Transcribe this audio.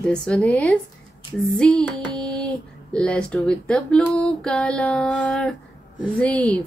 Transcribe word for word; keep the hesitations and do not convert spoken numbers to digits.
This one is Z. Let's do with the blue color. Z.